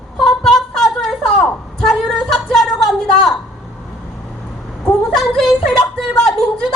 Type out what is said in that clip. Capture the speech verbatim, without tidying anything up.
헌법 사 조에서 자유를 삭제하려고 합니다. 공산주의 세력들과 민주당